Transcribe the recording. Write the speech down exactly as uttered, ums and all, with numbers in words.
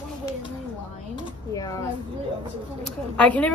Yeah. I can't even.